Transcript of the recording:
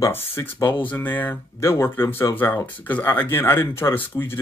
About 6 bubbles in there. They'll work themselves out because, again, I didn't try to squeegee.